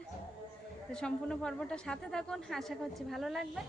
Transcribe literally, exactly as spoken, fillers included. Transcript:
তো সম্পূর্ণ পর্বটা সাথে থাকুন, আশা করছি ভালো লাগবে।